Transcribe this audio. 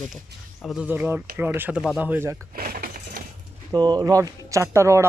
আপাতত রডের সাথে বাঁধা হয়ে যাক। তো রড, চারটা রড।